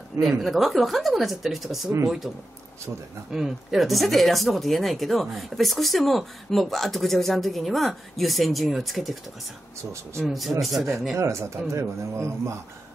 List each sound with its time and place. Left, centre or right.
0.2 s speech: centre
10.2 s speech: centre
11.1 s speech: right